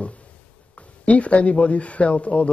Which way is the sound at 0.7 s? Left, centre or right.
Left.